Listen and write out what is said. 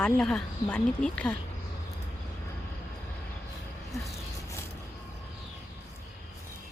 านแล้วค่ะ บานนิดๆค่ะ